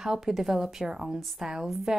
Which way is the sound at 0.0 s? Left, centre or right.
Centre.